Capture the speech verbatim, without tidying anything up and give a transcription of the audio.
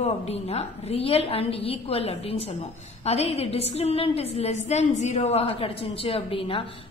அப்படின்னா real and equal அப்படின்னு சொல்லுவோம். அதே இது discriminant is less than ஜீரோவாக கிடைச்சிருந்துச்சு அப்படின்னா.